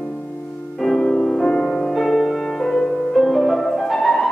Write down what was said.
(no speech)